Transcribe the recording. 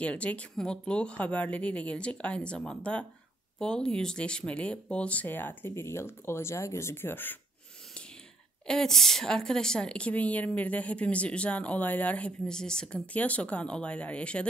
Gelecek, mutlu haberleriyle gelecek. Aynı zamanda bol yüzleşmeli, bol seyahatli bir yıl olacağı gözüküyor. Evet arkadaşlar, 2021'de hepimizi üzen olaylar, hepimizi sıkıntıya sokan olaylar yaşadık.